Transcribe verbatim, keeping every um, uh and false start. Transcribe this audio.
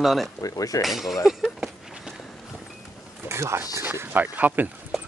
On it. Wait, where's your ankle at? Gosh. All right, hop in.